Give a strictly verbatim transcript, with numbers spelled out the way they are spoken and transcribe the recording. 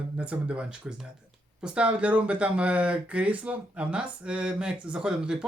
На цьому диванчику зняти. Поставив для румби там е, крісло, а в нас е, ми як заходимо на той.